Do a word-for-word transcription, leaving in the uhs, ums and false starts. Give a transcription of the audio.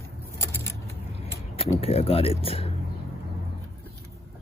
Okay, I got it.